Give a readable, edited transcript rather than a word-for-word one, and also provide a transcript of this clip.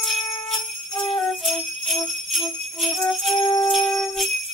(no speech)